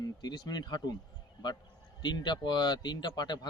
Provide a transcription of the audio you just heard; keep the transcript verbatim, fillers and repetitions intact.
তিরিশ minute হাঁটুন, but তিনটা তিনটা পার্টে ভাগ।